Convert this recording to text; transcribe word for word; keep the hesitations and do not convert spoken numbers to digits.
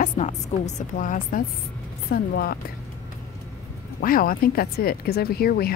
That's not school supplies. That's sunblock. Wow, I think that's it. Because over here we have